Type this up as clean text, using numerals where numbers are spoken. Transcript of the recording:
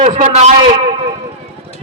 చేసుకున్నాయి.